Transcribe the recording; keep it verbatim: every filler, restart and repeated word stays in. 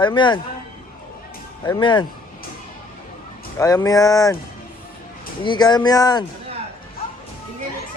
Kaya mo yan. Kaya mo yan. Kaya mo yan. Sige, kaya mo yan.